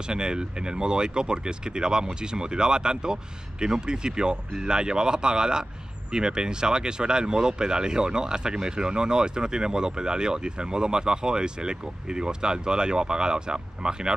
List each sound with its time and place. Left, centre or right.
0.1 s speech: right